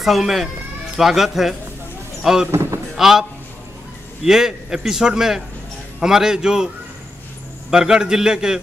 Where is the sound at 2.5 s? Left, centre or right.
Right.